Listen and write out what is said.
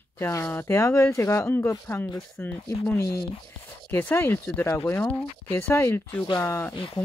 자, 대학을 제가 언급한 것은 이분이 계사일주더라고요. 계사일주가 이